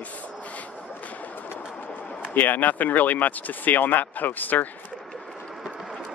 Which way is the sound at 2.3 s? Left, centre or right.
Left.